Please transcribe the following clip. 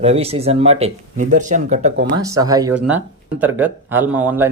રવિ season માટે નિદર્શન ઘટકોમાં સહાય યોજના અંતર્ગત હાલમાં ઓનલાઈન.